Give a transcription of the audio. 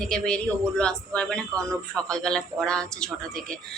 থেকে বেরিয়ে ও বললো আসতে পারবে না, কারণ ওর সকালবেলা পড়া আছে 6টা থেকে।